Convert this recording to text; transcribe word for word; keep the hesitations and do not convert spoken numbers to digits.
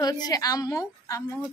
হচ্ছে আম্মু, আম্মু।